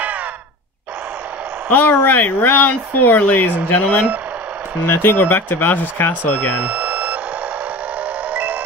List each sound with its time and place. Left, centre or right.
1.7 s speech: left
6.6 s alarm clock: right
8.3 s a sound: right